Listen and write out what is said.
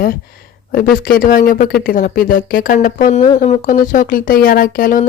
ഒരു ബിസ്ക്കറ്റ് വാങ്ങിയപ്പോൾ കിട്ടിയതാണ്. അപ്പോൾ ഇതൊക്കെ കണ്ടപ്പോൾ നമുക്കൊന്ന് ചോക്ലേറ്റ് തയ്യാറാക്കിയാലോ എന്ന്.